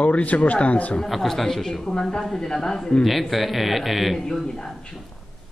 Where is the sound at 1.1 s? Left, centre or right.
Centre.